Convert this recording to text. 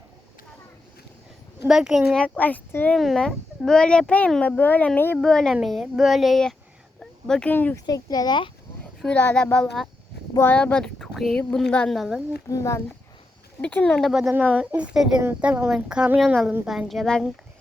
Bakın yaklaştırayım mı? Böyle yapayım mı? Böyle mi? Böyle mi? Böyle. Bakın yükseklere. Şurada araba var. Bu araba da çok iyi. Bundan da alın. Bundan da. Bütün arabadan alın. İstediğinizden alın. Kamyon alın bence. Ben